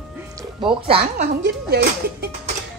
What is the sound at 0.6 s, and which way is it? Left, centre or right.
Speech, centre.